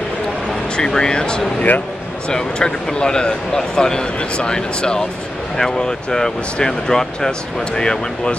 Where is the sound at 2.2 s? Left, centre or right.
Left.